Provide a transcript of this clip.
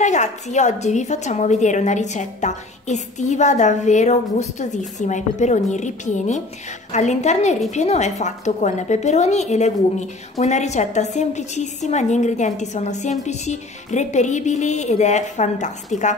Ragazzi, oggi vi facciamo vedere una ricetta estiva davvero gustosissima, i peperoni ripieni. All'interno il ripieno è fatto con peperoni e legumi, una ricetta semplicissima, gli ingredienti sono semplici, reperibili ed è fantastica.